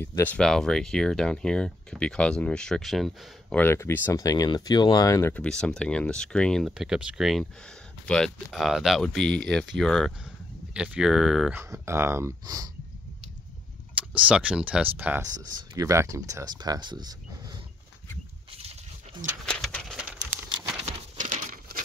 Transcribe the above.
This valve right here, down here, could be causing restriction, or there could be something in the fuel line, there could be something in the screen, the pickup screen. But that would be if your suction test passes, your vacuum test passes.